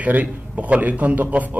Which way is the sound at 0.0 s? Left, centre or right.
Right.